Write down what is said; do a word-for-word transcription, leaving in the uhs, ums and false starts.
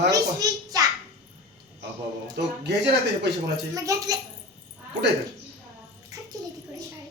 वीस वीसच्या. अबा, अबा. तो घ्यायचे ना त्याचे पैसे कोणाचे? मग घेतले. कुठे आहेत? खर्चिले तिकडे शाळेत.